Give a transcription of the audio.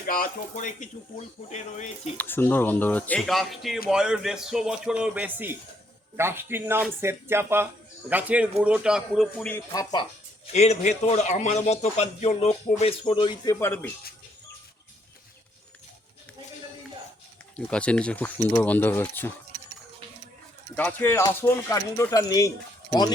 গাছ ওপরে কিছু ফুল ফুটে রয়েছে। সুন্দর গন্ধ বেরোচ্ছে। এই গাছটির বয়স 150 বছরেরও বেশি। গাছটির নাম শ্বেতচাপা। গাছের গুঁড়োটা পুরোপুরি ফাঁপা। এর ভেতর আমার মতো পাঁচজন লোক প্রবেশ করিতে পারবে। গাছের নিচে খুব সুন্দর গন্ধ বেরোচ্ছে। গাছের আসল কাণ্ডটা নেই।